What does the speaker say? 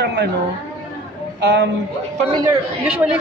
Ano, familiar, usually.